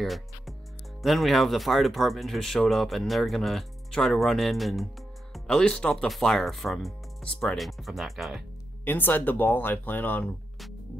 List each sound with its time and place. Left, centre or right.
0.0 s speech: centre
7.5 s speech: centre
8.8 s speech: left